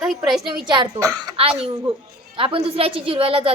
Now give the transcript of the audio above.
काही प्रश्न विचारतो आणि आपण दुसऱ्याची जिरवायला जातो.